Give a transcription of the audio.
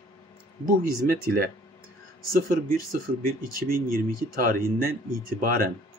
Bu hizmet ile 01.01.2022 tarihinden itibaren.